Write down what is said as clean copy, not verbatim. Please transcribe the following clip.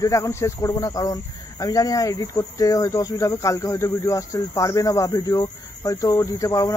ভিডিওটা এখন শেষ করবো না, কারণ আমি জানি হ্যাঁ এডিট করতে হয়তো অসুবিধা হবে, কালকে হয়তো ভিডিও আসতে পারবে না বা ভিডিও হয়তো দিতে পারবো না।